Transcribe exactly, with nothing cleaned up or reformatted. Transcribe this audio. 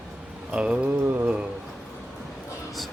Oh.